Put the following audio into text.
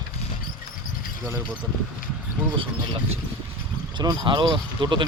জলের বোতল, অপূর্ব সুন্দর লাগছে। চলুন আরও দুটো।